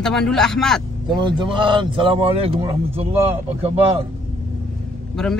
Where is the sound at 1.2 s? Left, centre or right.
Centre.